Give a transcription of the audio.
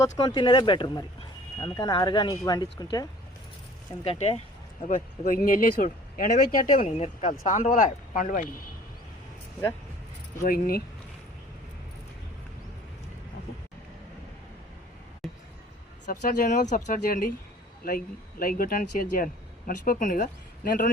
కోసుకొని తినేదే బెటర్ మరి. అందుకని ఆర్గానిక్ పండించుకుంటే, ఎందుకంటే ఇగో ఇగో ఇన్ని వెళ్ళి చూడు, ఎండబెట్టినట్టే ఉన్నాయి మిరపకాయలు. చాలా రోజులు పండు పండి. ఇంకా ఇగో ఇన్ని. సబ్స్క్రైబ్ చేయని వాళ్ళు సబ్స్క్రైబ్ చేయండి, లైక్ కొట్టండి, షేర్ చేయండి, మర్చిపోకుండా. ఇక నేను రెండు.